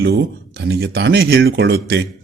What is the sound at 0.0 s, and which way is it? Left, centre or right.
Speech, right.